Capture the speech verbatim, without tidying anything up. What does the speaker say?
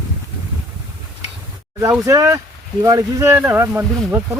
જવું છે, દિવાળી છે એટલે હવે મંદિર મુહૂર્ત કરવું.